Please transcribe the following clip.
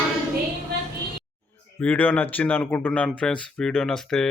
Video నచ్చింది అనుకుంటున్నాను friends. Video నచ్చితే.